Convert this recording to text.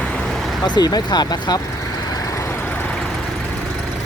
ภาษีไม่ขาดนะครับ